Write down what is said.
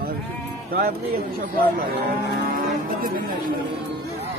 Dayı bunu 70 aparırlar.